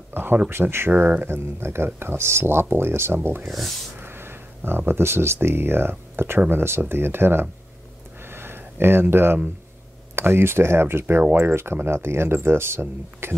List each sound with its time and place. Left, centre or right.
0.1 s speech: right
3.4 s speech: centre
4.0 s a sound: right
4.6 s speech: right
8.2 s a sound: right
10.1 s speech: right